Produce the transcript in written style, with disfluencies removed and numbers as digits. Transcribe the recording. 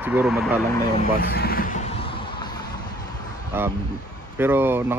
Siguro madalang na yung bus. Pero